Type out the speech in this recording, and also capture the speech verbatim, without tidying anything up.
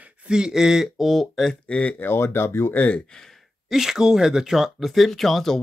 C A, O, S A, or W A. Each school has the, ch- the same chance of